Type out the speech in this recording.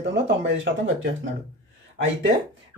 95% ఖర్చు చేస్తున్నాడు. అయితే.